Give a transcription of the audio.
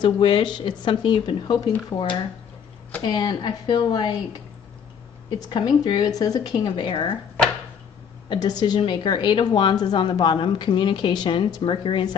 A wish. It's something you've been hoping for. And I feel like it's coming through. It says a King of Air, a decision maker. Eight of Wands is on the bottom. Communication. It's Mercury and